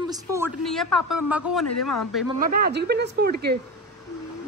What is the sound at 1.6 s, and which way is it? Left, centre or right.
Speech, left.